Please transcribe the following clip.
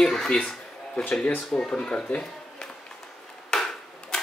Rupees. तो चलिए इसको ओपन करते हैं।